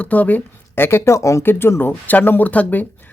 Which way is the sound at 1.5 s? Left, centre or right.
Left.